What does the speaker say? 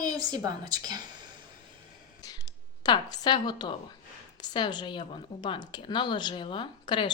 Всі баночки. Так, все готово. Все вже я вон у банки наложила. Кришку.